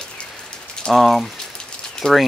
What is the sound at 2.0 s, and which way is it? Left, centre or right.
Speech, centre.